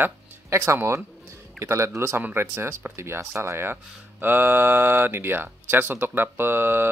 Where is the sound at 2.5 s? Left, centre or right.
Right.